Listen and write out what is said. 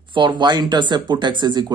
For y-intercept, put x is equal